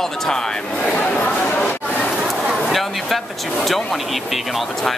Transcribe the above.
All the time. Now, in the event that you don't want to eat vegan all the time,